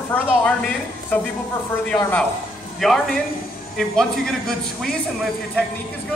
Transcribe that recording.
Prefer the arm in, some people prefer the arm out. The arm in, if once you get a good squeeze and if your technique is good,